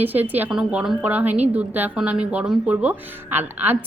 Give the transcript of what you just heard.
এসেছি, এখনও গরম করা হয়নি। দুধটা এখন আমি গরম করব। আর আজ